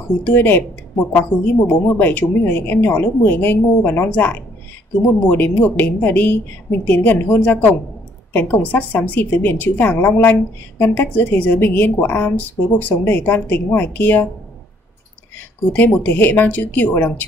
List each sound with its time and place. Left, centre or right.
0.3 s a woman's voice: left
1.7 s a woman's voice: left
15.3 s a woman's voice: left